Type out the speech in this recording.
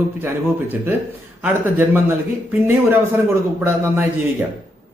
അനുഭവിപ്പിച്ചിട്ട് അടുത്ത ജന്മം നൽകി പിന്നെയും ഒരു അവസരം കൊടുക്കും, ഇവിടെ നന്നായി ജീവിക്കാം.